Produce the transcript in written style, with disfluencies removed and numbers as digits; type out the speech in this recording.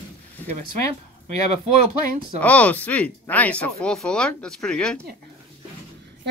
We have a Swamp. We have a foil plane. So. Oh, sweet. Nice. A full full art? That's pretty good. Yeah.